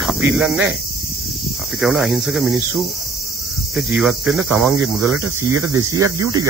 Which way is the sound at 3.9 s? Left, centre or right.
Centre.